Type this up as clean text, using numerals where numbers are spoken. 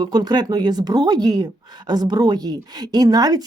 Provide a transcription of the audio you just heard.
Конкретної зброї, і навіть.